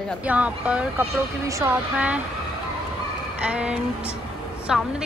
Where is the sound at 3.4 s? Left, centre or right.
Centre.